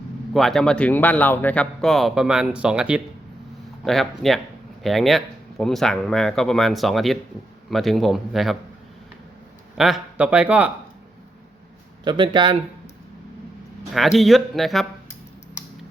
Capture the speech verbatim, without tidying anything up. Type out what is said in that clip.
กว่าจะมาถึงบ้านเรานะครับ ก็ประมาณ สอง อาทิตย์ นะครับเนี่ยแผงเนี้ยผมสั่งมาก็ประมาณ สอง อาทิตย์มาถึงผมนะครับ อ่ะต่อไปก็ จะเป็นการ หาที่ยึดนะครับ